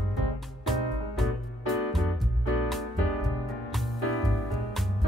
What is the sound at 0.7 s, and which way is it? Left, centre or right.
Music, centre.